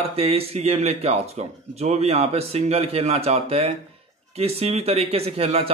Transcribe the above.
23 की गेम लेके आ चुका हूँ। जो भी यहाँ पे सिंगल खेलना चाहते हैं, किसी भी तरीके से खेलना।